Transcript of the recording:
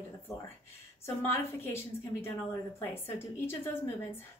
To the floor. So modifications can be done all over the place. So do each of those movements.